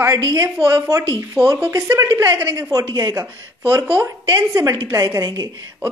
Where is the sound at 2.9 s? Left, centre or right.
Right.